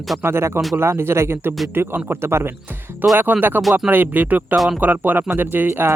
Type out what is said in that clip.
আপনাদের অ্যাকাউন্টগুলো নিজেরাই কিন্তু ব্লুটিক অন করতে পারবেন। তো এখন দেখাবো আপনারা এই ব্লুটিকটা অন করার পর আপনাদের যে